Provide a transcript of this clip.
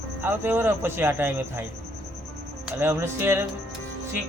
આવતે વર્ષ પછી આ ટાઈમે થાય. એટલે અમને શેર.